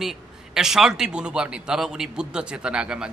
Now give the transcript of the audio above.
Assertive हुनुपर्ने, तर उनी बुद्ध चेतनाका मान्छे।